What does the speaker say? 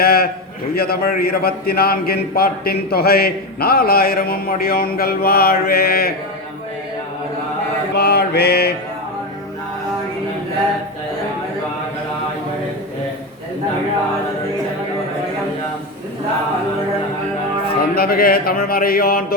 தூய தமிழ் 24 பாட்டின் தொகை 4000 அடியோன்கள் வாழ்வே வாழ்வே. சந்தமிகு தமிழ்மறையோன்.